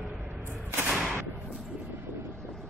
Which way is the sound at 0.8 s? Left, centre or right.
Centre.